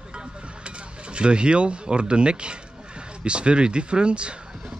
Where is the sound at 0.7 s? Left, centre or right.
Right.